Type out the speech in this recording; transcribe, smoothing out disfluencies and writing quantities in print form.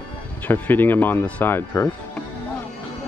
Try feeding him on the side, Perth.